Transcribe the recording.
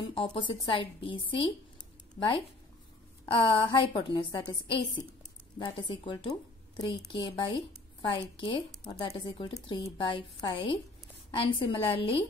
Opposite side BC by hypotenuse, that is AC, that is equal to 3k by 5k, or that is equal to 3 by 5. And similarly,